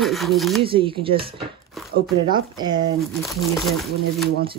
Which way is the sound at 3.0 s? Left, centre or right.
Centre.